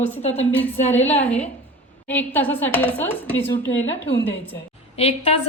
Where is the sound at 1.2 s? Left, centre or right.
Centre.